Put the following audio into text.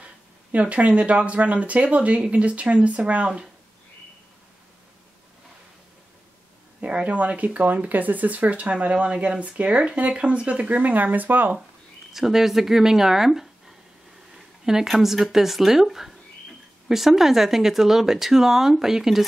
You know, turning the dogs around on the table, you can just turn this around. There, I don't want to keep going because it's his first time. I don't want to get him scared. And it comes with a grooming arm as well. So there's the grooming arm. And it comes with this loop, which sometimes I think it's a little bit too long, but you can just